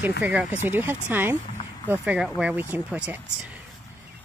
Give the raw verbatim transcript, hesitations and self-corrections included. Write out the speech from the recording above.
Can figure out, because we do have time, we'll figure out where we can put it.